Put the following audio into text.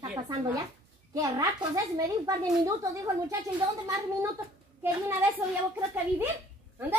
Está pasando ya. ¿Qué ratos es? Me di un par de minutos, dijo el muchacho. ¿Y dónde más minutos? Que de una vez lo llevo creo que a vivir. ¿Dónde?